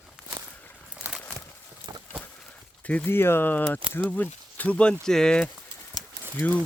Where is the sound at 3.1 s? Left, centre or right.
Left.